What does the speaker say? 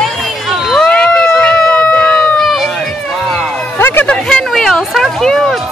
Look at the pinwheels, how cute!